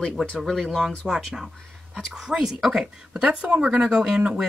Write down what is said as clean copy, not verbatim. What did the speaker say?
What's a really long swatch now. That's crazy. Okay, but that's the one we're going to go in with.